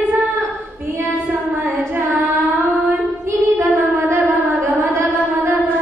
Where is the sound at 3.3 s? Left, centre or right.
Right.